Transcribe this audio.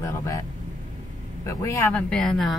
Little bit. But we haven't been